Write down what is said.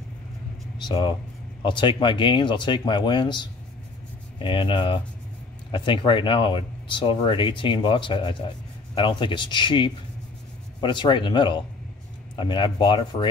So I'll take my gains, I'll take my wins, and I think right now I would silver at 18 bucks. I don't think it's cheap, but it's right in the middle. I mean, I bought it for